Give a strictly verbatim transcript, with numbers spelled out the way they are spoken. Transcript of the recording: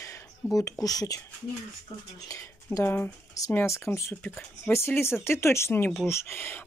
Будет кушать. Мяско. Да, с мяском супик. Василиса, ты точно не будешь.